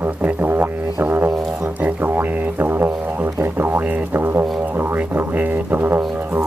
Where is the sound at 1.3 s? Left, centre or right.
Centre.